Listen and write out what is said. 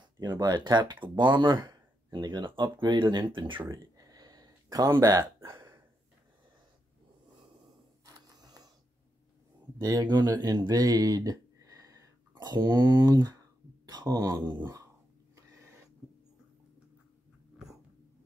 They're going to buy a tactical bomber, and they're going to upgrade an infantry. Combat. They are going to invade Kwangtung.